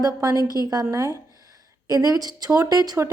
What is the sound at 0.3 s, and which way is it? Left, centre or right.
Speech, left.